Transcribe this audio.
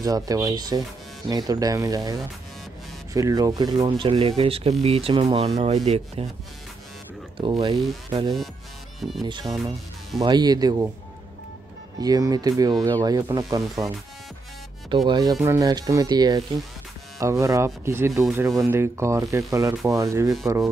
जाते भाई इससे, नहीं तो डैमेज आएगा। फिर रॉकेट लॉन्चर लेके इसके बीच में मारना भाई, देखते हैं। तो भाई पहले निशाना, भाई ये देखो ये मिथ भी हो गया भाई अपना कंफर्म। तो भाई अपना नेक्स्ट मिथ ये है कि अगर आप किसी दूसरे बंदे की कार के कलर को RGB करोगे।